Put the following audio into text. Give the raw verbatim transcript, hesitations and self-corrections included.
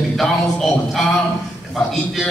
McDonald's all the time. If I eat there,